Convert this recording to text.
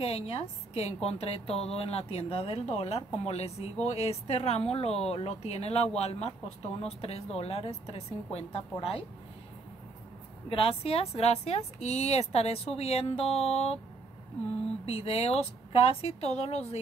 Pequeñas que encontré todo en la tienda del dólar. Como les digo, este ramo lo tiene la Walmart, costó unos $3, $3.50 por ahí. Gracias, gracias. Y estaré subiendo videos casi todos los días.